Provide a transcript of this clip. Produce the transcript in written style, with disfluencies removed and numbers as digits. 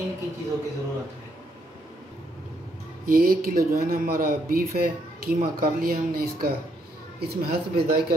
किन किन चीज़ों की ज़रूरत है। ये 1 किलो जो है ना हमारा बीफ है, कीमा कर लिया हमने इसका। इसमें हस्ब ज़ायका।